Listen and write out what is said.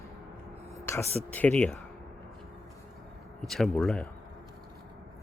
가스테리아. 잘 몰라요.